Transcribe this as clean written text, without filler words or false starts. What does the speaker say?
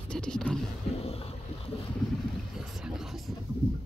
Gleichzeitig dran. Das ist ja krass.